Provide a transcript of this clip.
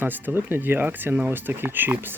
15 липня діє акція на ось такі чіпси.